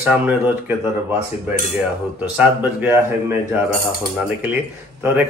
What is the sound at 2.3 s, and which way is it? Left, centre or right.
Speech, centre.